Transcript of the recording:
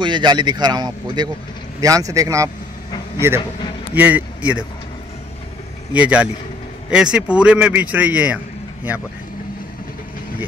ये जाली दिखा रहा हूँ आपको, देखो ध्यान से देखना आप, ये देखो, ये देखो, ये जाली ऐसी पूरे में बिछ रही है यहाँ पर। ये।